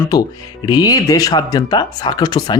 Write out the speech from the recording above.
ಅಂತೂ ಇಡೀ ದೇಶಾದ್ಯಂತ ಸಾಕಷ್ಟು.